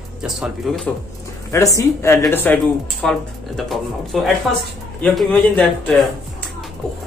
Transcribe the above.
Just solve it. Okay, so let us see and let us try to solve the problem out. So at first you have to imagine that.